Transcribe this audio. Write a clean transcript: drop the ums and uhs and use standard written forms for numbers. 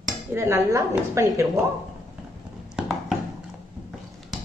இதை நல்லா மிக்ஸ் பண்ணிக்கிடுவோம்.